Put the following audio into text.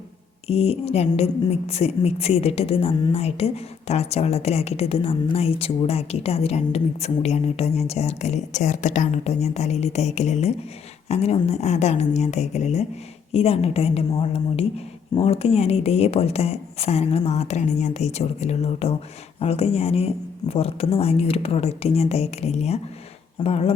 ഈ രണ്ട് മിക്സ് ചെയ്തിട്ട് ഇത് നന്നായിട്ട് തിളച്ച വെള്ളത്തിലാക്കിയിട്ട് ഇത് നന്നായി ചൂടാക്കിയിട്ട് അത് രണ്ട് മിക്സും കൂടിയാണ് കേട്ടോ ഞാൻ ചേർത്തിട്ടാണ് കേട്ടോ ഞാൻ തലയിൽ തേക്കലുള്ളത്. അങ്ങനെ ഒന്ന് അതാണ് ഞാൻ തേക്കലുള്ളത്. ഇതാണ് കേട്ടോ എന്റെ മോളുടെ മുടി. മോൾക്ക് ഞാൻ ഇതേപോലത്തെ സാധനങ്ങൾ മാത്രമാണ് ഞാൻ തേച്ച് കൊടുക്കലുള്ളൂ കേട്ടോ. അവൾക്ക് ഞാൻ പുറത്തുനിന്ന് വാങ്ങിയ ഒരു പ്രോഡക്റ്റ് ഞാൻ തേക്കലില്ല. അപ്പോൾ അവളുടെ.